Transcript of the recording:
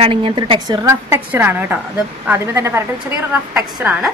ഇങ്ങനത്തെ ഒരു texture, rough texture ആണ് കേട്ടോ. അത് ആദ്യമേ തന്നെ പറയട്ടെ, ചെറിയൊരു റഫ് ടെക്സ്ചർ ആണ്.